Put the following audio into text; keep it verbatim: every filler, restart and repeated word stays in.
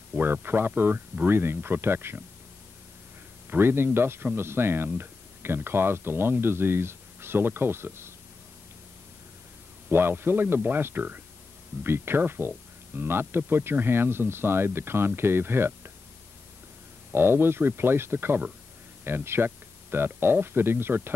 Wear proper breathing protection. Breathing dust from the sand can cause the lung disease silicosis. While filling the blaster, be careful not to put your hands inside the concave head. Always replace the cover and check that all fittings are tight.